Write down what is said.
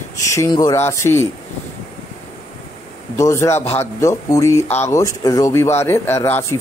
সিংহ রাশি, 2রা ভাদ্র 20 আগস্ট রবিবারের রাশি।